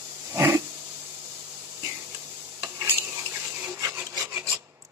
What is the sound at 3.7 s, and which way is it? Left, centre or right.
Rub, right.